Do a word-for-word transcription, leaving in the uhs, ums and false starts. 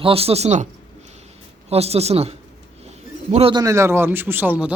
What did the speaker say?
Hastasına. Hastasına. Burada neler varmış bu salmada?